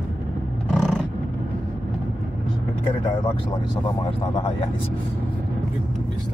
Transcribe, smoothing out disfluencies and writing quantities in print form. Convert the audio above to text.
Nyt keritään jo taksillakin satamaan, jos tää tähän jäisi. Nyt.